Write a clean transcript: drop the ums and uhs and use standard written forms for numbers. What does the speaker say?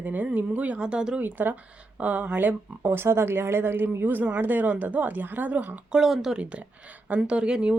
ಇದ್ದೀನಿ. ನಿಮಗೂ ಯಾವುದಾದ್ರೂ ಈ ಥರ ಹಳೆ ಹೊಸದಾಗಲಿ ಹಳೇದಾಗಲಿ ನಿಮ್ಗೆ ಯೂಸ್ ಮಾಡದೇ ಇರೋವಂಥದ್ದು, ಅದು ಯಾರಾದರೂ ಹಾಕ್ಕೊಳ್ಳೋ ಅಂಥವ್ರು ಇದ್ದರೆ ಅಂಥವ್ರಿಗೆ ನೀವು.